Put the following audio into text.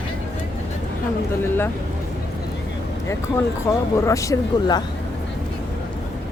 আলহামদুলিল্লাহ। এখন খাওয়াবো রসের গোলা।